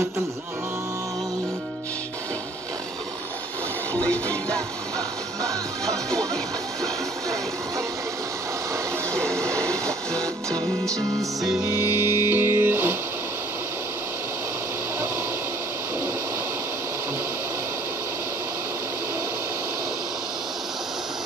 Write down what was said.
ตลอด เธอทำฉันเสีย